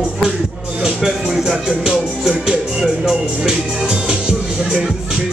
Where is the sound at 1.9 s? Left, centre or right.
Centre.